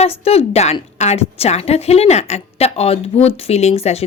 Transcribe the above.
তো ডান। আর চাটা খেলে না একটা অদ্ভুত ফিলিংস আসে।